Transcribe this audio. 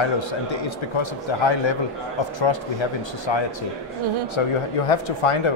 And it's because of the high level of trust we have in society. So you have to find a